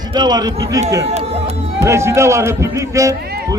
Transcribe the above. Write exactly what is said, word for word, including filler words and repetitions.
Président wa République, Président wa République.